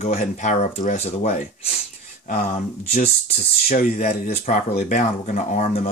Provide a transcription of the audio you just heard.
Go ahead and power up the rest of the way. Just to show you that it is properly bound, we're going to arm the